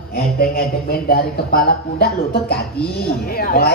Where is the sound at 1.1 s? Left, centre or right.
Left.